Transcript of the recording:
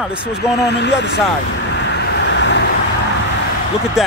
This is what's going on on the other side. Look at that.